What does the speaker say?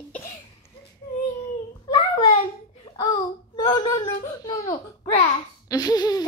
Flowers. Oh, no, no, no, no, no. Grass.